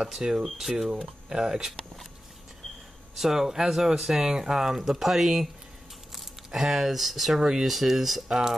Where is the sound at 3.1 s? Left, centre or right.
Centre.